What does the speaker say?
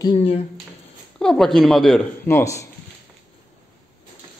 Cadê a plaquinha de madeira? Nossa.